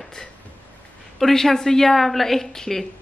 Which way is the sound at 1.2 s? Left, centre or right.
Centre.